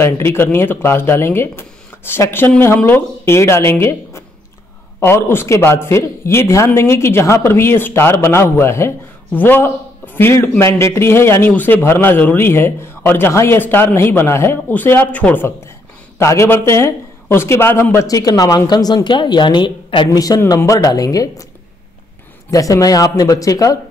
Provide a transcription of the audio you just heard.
Entry करनी है तो क्लास डालेंगे। सेक्शन में हम लोग ए डालेंगे और उसके बाद फिर ये ध्यान देंगे कि जहां पर भी ये स्टार बना हुआ है वह फील्ड मैंडेटरी है, यानी उसे भरना ज़रूरी है, और जहां ये स्टार नहीं बना है उसे आप छोड़ सकते हैं। तो आगे बढ़ते हैं। उसके बाद हम बच्चे के नामांकन संख्या यानी एडमिशन नंबर डालेंगे। जैसे मैं यहाँ अपने बच्चे का